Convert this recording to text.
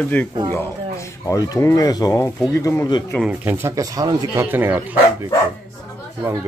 도 있고, 야, 아, 이 동네에서 보기 드물게 좀 괜찮게 사는 집 같으네요. 타일도 있고, 주방도.